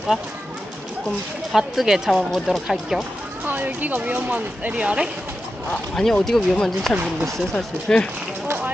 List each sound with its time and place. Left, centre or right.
1.5 s speech: centre
3.4 s speech: right
4.8 s speech: centre
5.9 s speech: centre
7.9 s speech: centre
8.4 s a sound: right